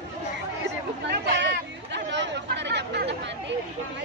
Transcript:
Udah dong, aku dari jam 4 mandi.